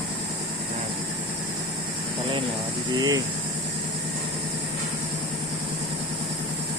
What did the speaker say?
นั่น จะเล่นเหรอดีๆ